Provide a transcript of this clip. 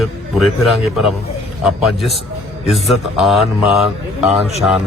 ترے پھراں گے، پر آپاں جس عزت، آن مان، آن شان۔